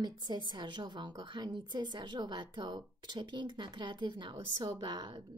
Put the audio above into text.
Cesarzową, kochani, cesarzowa to przepiękna, kreatywna osoba.